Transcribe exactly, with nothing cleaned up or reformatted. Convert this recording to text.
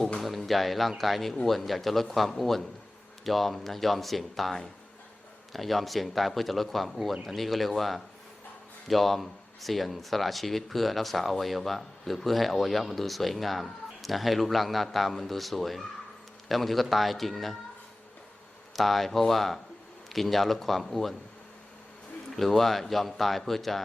พุงมันใหญ่ร่างกายนี่อ้วน อยากจะลดความอ้วน ยอมนะยอมเสี่ยงตาย นะยอมเสี่ยงตายเพื่อจะลดความอ้วน อันนี้ก็เรียกว่า ยอมเสี่ยงสละชีวิตเพื่อรักษาอวัยวะ หรือเพื่อให้อวัยวะมันดูสวยงามนะให้รูปร่างหน้าตามันดูสวย แล้วบางทีก็ตายจริงนะ ตายเพราะว่ากินยาลดความอ้วน หรือว่ายอมตายเพื่อจะ